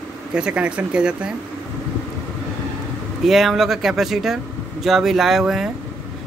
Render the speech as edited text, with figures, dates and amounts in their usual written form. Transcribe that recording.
कैसे कनेक्शन किया जाता है। यह है हम लोग का कैपेसिटर जो अभी लाए हुए हैं।